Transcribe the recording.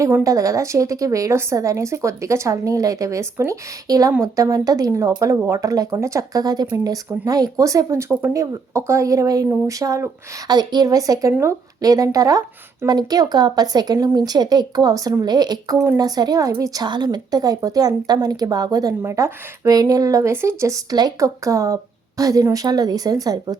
ఉంటుంది కదా, చేతికి వేడి వస్తుంది అనేసి కొద్దిగా చల్లనీళ్ళు అయితే వేసుకుని ఇలా మొత్తం అంతా దీని లోపల వాటర్ లేకుండా చక్కగా అయితే పిండేసుకుంటున్నా. ఎక్కువసేపు ఉంచుకోకుండా ఒక 20 నిమిషాలు, అది 20 సెకండ్లు లేదంటారా మనకి ఒక 10 సెకండ్లు మించి అయితే ఎక్కువ అవసరం లే. ఎక్కువ ఉన్నా సరే అవి చాలా మెత్తగా అయిపోతాయి, అంతా మనకి బాగోదన్నమాట. వేడి నీళ్ళలో వేసి జస్ట్ లైక్ ఒక 10 నిమిషాల్లో తీసేది సరిపోతుంది.